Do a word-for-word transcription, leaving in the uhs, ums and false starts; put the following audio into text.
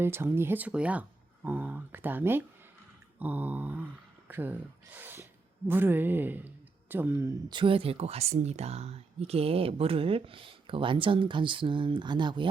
정리해 주고요. 어, 그 다음에 어, 그 물을 좀 줘야 될 것 같습니다. 이게 물을 그 완전 관수는 안 하고요.